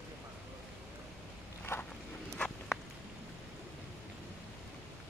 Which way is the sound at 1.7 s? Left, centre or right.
Left.